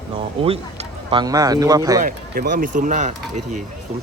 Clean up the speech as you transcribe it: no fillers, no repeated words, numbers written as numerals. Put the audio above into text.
เนาะอุ้ยปังมากนึกว่าไผ่ มีอันนี้ด้วยเดี๋ยวมันก็มีซุ้มหน้าเวทีซุ้ม